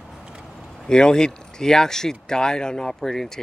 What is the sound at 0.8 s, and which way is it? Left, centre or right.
Speech, centre.